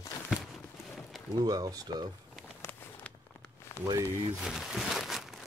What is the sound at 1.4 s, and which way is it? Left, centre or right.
Speech, right.